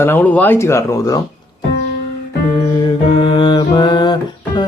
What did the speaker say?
நான் உங்களுக்கு வாய்ச்சி காட்டுறேன் ஒரு தரம்.